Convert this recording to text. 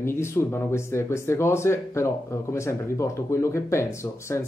Mi disturbano queste cose, però come sempre vi porto quello che penso, senza